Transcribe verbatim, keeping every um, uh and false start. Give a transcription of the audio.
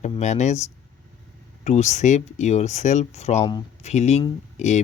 Manage to save yourself from feeling a.